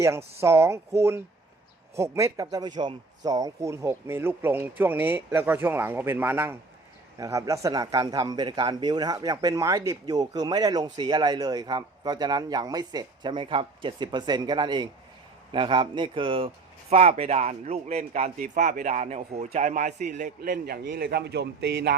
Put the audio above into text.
ยง2คูณ6เมตรครับท่านผู้ชม2คูณ6มีลูกลงช่วงนี้แล้วก็ช่วงหลังก็เป็นม้านั่ง นะครับลักษณะการทำเป็นการบิ้วนะฮะยังเป็นไม้ดิบอยู่คือไม่ได้ลงสีอะไรเลยครับเพราะฉะนั้นยังไม่เสร็จใช่ไหมครับ 70%ก็นั่นเอง นะครับ นี่คือฝ้าเพดานลูกเล่นการตีฝ้าเพดานเนี่ยโอ้โหใช้ไม้ซี่เล็กเล่นอย่างนี้เลยท่านผู้ชมตีนา